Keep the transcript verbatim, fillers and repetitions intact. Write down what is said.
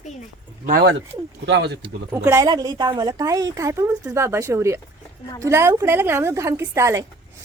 नाही वाजत. कुठं आवाज येतो तुला? उकडायला लागले इथं आम्हाला. काय काय पण बोलतोस बाबा शौर्य, तुला उकडायला लागलं, आम्हाला घाम किस्ता आलाय.